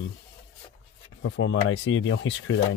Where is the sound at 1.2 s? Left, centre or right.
Left.